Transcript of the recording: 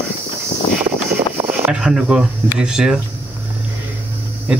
काठमाडौँको दृश्य।